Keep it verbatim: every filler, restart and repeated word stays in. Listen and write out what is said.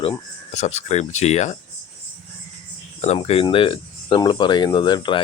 Subscribe ചെയ്യുക. നമുക്ക് ഇന്ന് നമ്മൾ പറയുന്നത് ഡ്രാ.